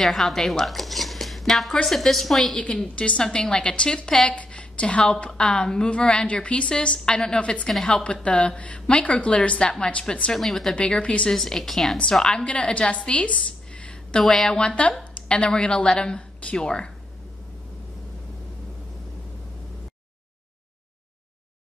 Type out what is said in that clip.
There how they look. Now, of course, at this point, you can do something like a toothpick to help move around your pieces. I don't know if it's going to help with the micro glitters that much, but certainly with the bigger pieces, it can. So I'm going to adjust these the way I want them, and then we're going to let them cure.